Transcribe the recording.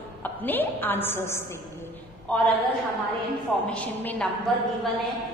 अपने आंसर्स देंगे। और अगर हमारे इंफॉर्मेशन में नंबर गिवन है।